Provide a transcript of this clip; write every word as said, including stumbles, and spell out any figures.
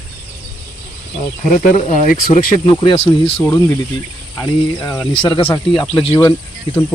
अ, खरं तर अ, एक सुरक्षित नोकरी असून ही सोडून दिली ती आणि अ, निसर्गासाठी आपलं जीवन इथून.